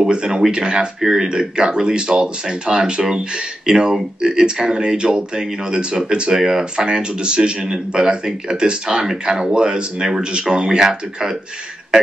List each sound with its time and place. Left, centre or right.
0.0 s speech: right
6.3 s speech: centre
6.9 s speech: right